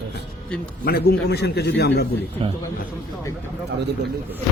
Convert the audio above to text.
মানে গুম কমিশনকে যদি আমরা বলি, আবেদন করলেই।